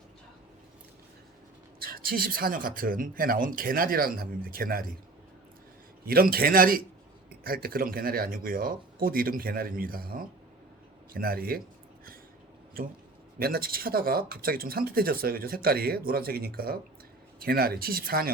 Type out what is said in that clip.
자, 74년 같은 해 나온 개나리라는 담배입니다. 개나리. 이런 개나리 할 때 그런 개나리 아니고요. 꽃 이름 개나리입니다. 개나리. 좀 맨날 칙칙하다가 갑자기 좀 산뜻해졌어요. 그죠? 색깔이 노란색이니까. 개나리 74년.